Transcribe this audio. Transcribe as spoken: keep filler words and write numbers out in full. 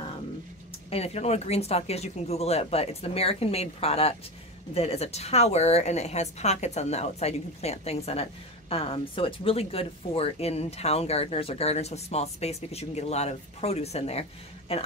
Um, and if you don't know what a GreenStalk is, you can Google it, but it's an American-made product that is a tower and it has pockets on the outside. You can plant things in it. Um, so it's really good for in-town gardeners or gardeners with small space because you can get a lot of produce in there. And